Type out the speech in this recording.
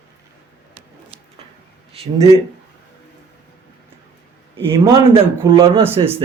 Şimdi iman eden kullarına sesleniyor.